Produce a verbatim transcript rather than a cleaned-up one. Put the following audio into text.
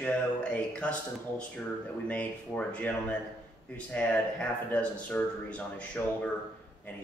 Show a custom holster that we made for a gentleman who's had half a dozen surgeries on his shoulder, and he's